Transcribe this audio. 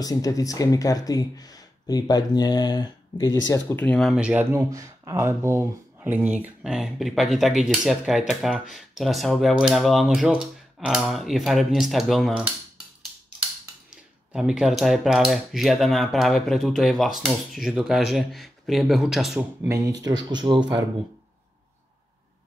Syntetické mikarty, prípadne G10 tu nemáme žiadnu, alebo hliník. Prípadne tá G10 je taká, ktorá sa objavuje na veľa nožoch a je farebne stabilná. Tá mikarta je práve žiadaná práve pre túto jej vlastnosť, že dokáže v priebehu času meniť trošku svoju farbu.